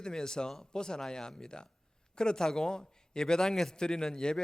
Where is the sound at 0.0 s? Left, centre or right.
Centre.